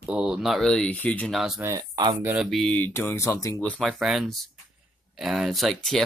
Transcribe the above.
Well, not really a huge announcement. I'm gonna be doing something with my friends, and it's like